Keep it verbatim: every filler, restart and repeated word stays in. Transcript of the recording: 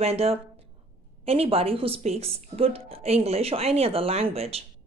Vendor, anybody who speaks good English or any other language.